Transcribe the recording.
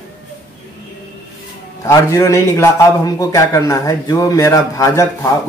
R0 नहीं निकला। अब हमको क्या करना है, जो मेरा भाजक था।